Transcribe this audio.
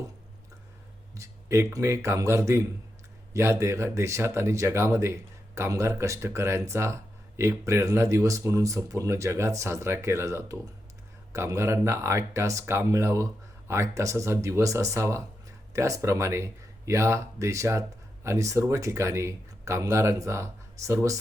1 मे कामगार दिन या देशात आणि जगामध्ये कामगार कष्टकऱ्यांचा एक प्रेरणा दिवस म्हणून संपूर्ण जगात साजरा केला जातो. कामगारांना 8 तास काम मिळावं, 8 तासाचा दिवस असावा. त्याचप्रमाणे या देशात आणि सर्व ठिकाणी कामगारांचा सर्व.